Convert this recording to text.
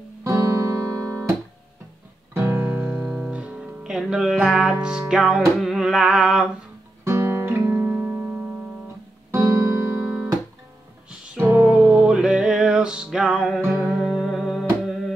And the light's gone live. Soul is gone.